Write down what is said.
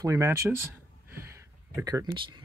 Matches the curtains.